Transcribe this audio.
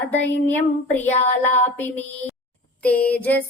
దైన్యం ప్రియాలాపిని. Tejas.